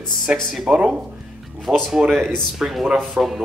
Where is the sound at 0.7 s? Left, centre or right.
Right.